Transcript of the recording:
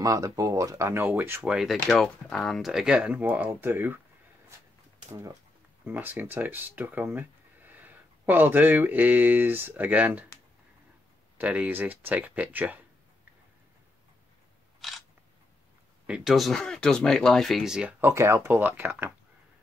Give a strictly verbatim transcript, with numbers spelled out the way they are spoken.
Mark the board, I know which way they go. And again, what I'll do, I've got masking tape stuck on me. What I'll do is, again, dead easy, take a picture. It does, does make life easier. Okay, I'll pull that cap now.